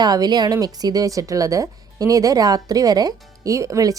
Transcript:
രാവിലെയാണ് മിക്സ് ചെയ്ത് വെച്ചിട്ടുള്ളത്. ഇനി ഇത് രാത്രി വരെ ഈ വെളിച്ചെണ്ണ.